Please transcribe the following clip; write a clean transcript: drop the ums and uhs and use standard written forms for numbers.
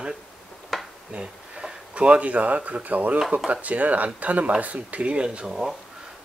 네, 구하기가 그렇게 어려울 것 같지는 않다는 말씀 드리면서.